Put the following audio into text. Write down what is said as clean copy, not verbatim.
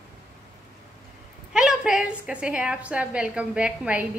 Hello friends, कैसे हैं आप सब? Welcome back my.